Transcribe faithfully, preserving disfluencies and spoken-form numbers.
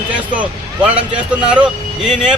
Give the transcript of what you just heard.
చేస్తూ పోరాటం చేస్తున్నారు. ఈ.